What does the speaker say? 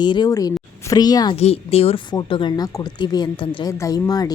ಬೇರೆಯವ್ರು ಏನು ಫ್ರೀಯಾಗಿ ದೇವ್ರ ಫೋಟೋಗಳನ್ನ ಕೊಡ್ತೀವಿ ಅಂತಂದರೆ ದಯಮಾಡಿ.